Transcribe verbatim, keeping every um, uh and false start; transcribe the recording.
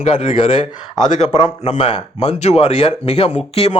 பங்காற்றிருக்காரு. அதுக்கப்புறம் நம்ம மஞ்சு வாரியர் மிக முக்கியமாக.